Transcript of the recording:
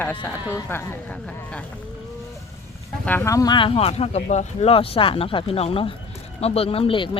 สาธุค่ะค่ะค่ะค่ะ ค่ะเฮามาฮอดเฮาก็บ่รอช้าเนาะค่ะพี่น้องเนาะ มาเบิ่งน้ำเลข